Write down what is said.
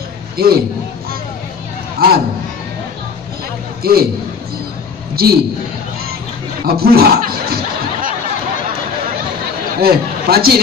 A R A G. Apa pula? Pakcik.